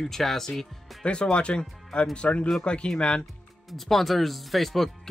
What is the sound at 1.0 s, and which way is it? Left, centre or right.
Speech, left.